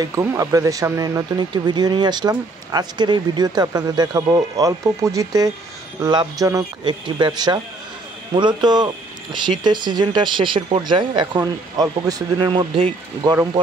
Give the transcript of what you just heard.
আলাইকুম, আপনাদের সামনে নতুন একটি ভিডিও নিয়ে আসলাম। আজকের এই ভিডিওতে আপনাদের দেখাবো অল্প পুঁজিতে লাভজনক একটি ব্যবসা। মূলত শীতের সিজনটা শেষের পর্যায়ে, এখন অল্প কিছুদিনের মধ্যেই গরম।